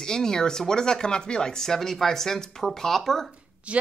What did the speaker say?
In here, so what does that come out to be? Like 75 cents per popper?